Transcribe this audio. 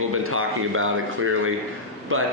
Have been talking about it clearly, but